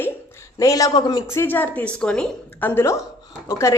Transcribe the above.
నేను ఇలా ఒక మిక్సీ జార్ తీసుకొని అందులో ఒక